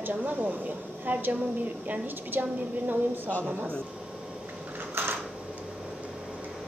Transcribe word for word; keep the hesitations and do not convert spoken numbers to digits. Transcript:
Camlar olmuyor. Her camın bir, yani hiçbir cam birbirine uyum sağlamaz.